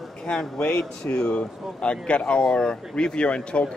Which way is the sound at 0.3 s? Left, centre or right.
Left.